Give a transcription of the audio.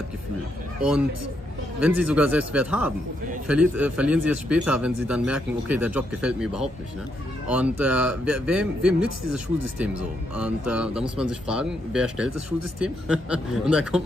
Selbstwertgefühl. Und wenn sie sogar Selbstwert haben, verlieren sie es später, wenn sie dann merken, okay, der Job gefällt mir überhaupt nicht. Ne? Und wem nützt dieses Schulsystem so? Und da muss man sich fragen, wer stellt das Schulsystem? Und da kommt